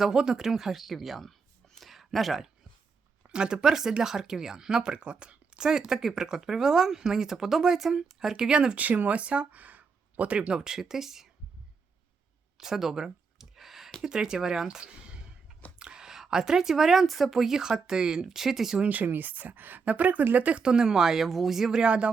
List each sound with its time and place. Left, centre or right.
0.0 s speech: centre
3.2 s speech: centre
8.8 s speech: right; by 11.3 s centre
12.5 s a sound: centre
14.0 s a woman's voice: centre
18.8 s speech: right; by 21.8 s centre
21.8 s speech: right